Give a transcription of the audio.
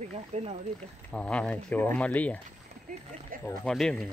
Apenas ahorita. Ah, es que vos malía. Vos malía, niña.